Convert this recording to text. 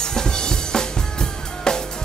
(no speech)